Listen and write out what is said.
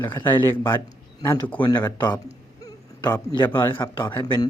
แล้วก็ใส่เลขบัตรนามสกุลแล้วก็ตอบเรียบร้อยครับ ตอบให้เป็น